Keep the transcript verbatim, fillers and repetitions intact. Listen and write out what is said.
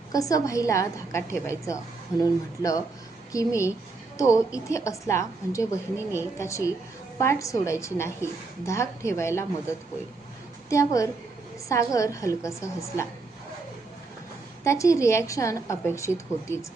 कसं भाईला धाकात ठेवायचं? म्हणून म्हटलं की मी तो इथे असला म्हणजे वहिनीने त्याची पाठ सोडायची नाही, धाक ठेवायला मदत होईल. त्यावर सागर हलकसं हसला. त्याची रिॲक्शन अपेक्षित होतीच.